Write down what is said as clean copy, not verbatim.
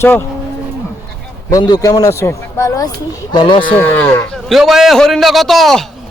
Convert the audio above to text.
বন্ধু কেমন আছো? ভালো আছি। ভালো আছো? প্রিয় ভাই, হরিণটা কত?